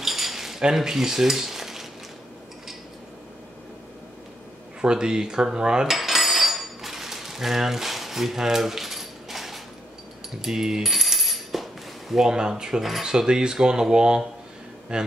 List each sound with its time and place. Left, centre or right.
0.0 s cutlery: centre
4.8 s cutlery: centre
5.9 s cutlery: centre
10.4 s speech: centre
10.9 s coin: centre
12.2 s speech: centre
14.9 s cutlery: right